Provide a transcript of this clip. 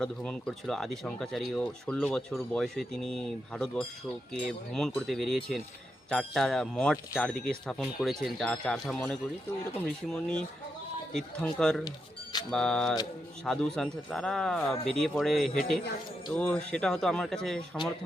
ভ্রমণ করছিল। আদি শঙ্করাচার্য 16 বছর বয়সে তিনি ভারতবর্ষকে ভ্রমণ করতে বেরিয়েছেন, চারটা মঠ চারদিকে স্থাপন করেছেন, যা চারধাম মনে করি। তো এরকম ঋষিমুনি, তীর্থঙ্কর বা সাধু সন্ত তারা বেরিয়ে পড়ে হেঁটে। তো সেটা হয়তো আমার কাছে সামর্থ্য।